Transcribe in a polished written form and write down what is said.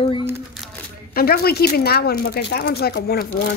I'm definitely keeping that one because that one's like a one of one.